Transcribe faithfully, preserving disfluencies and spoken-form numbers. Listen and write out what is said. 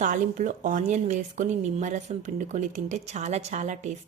తాలింపులో ఆనియన్ వేసుకొని నిమ్మరసం పిండుకొని తింటే చాలా చాలా టేస్ట్.